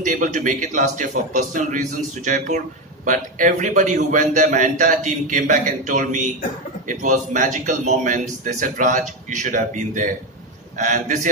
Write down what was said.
Able to make it last year for personal reasons to Jaipur, but everybody who went there, my entire team came back and told me it was magical moments. They said, "Raj, you should have been there." And this year